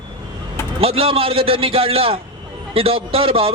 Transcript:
मधला मार्ग त्यांनी काढला की डॉक्टर बाबा.